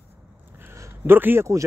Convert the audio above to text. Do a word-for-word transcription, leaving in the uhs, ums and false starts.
درك هي كون.